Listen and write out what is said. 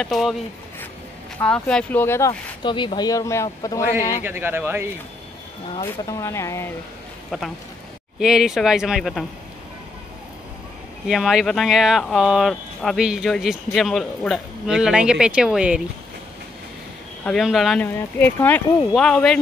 तो अभी आँख में फ्लो हो गया था, तो अभी भाई और मैं पतंग उड़ाने आए। क्या दिखा रहा है भाई? हाँ, अभी पतंग उड़ाने आए हैं पतंग। ये रही सो गाइस हमारी पतंग, ये हमारी पतंग है। और अभी जो जिस जब लड़ाएंगे पेचे वो ये रही। अभी हम लड़ाने वाले हैं। एक कहाँ है? ओ वाह, वेरी।